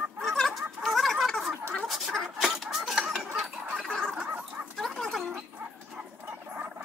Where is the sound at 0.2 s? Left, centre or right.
Centre.